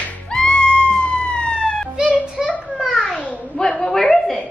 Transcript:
Finn took mine. What? Where is it?